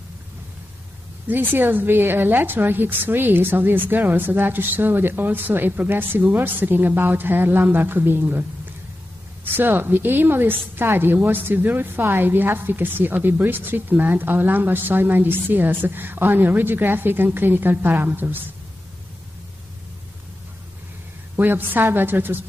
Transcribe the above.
This is the lateral X-rays of these girls that showed also a progressive worsening about her lumbar Cobbing. So the aim of this study was to verify the efficacy of a brace treatment of lumbar Scheuermann disease on radiographic and clinical parameters. We observed